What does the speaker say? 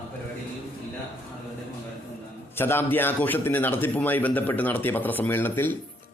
പരിപാടിയിലും എല്ലാ ആളുകളുടെയും പങ്കാളിത്തം ഉണ്ടാകണം. ശതാബ്ദി ആഘോഷത്തിന്റെ നടത്തിപ്പുമായി ബന്ധപ്പെട്ട് നടത്തിയ പത്രസമ്മേളനത്തിൽ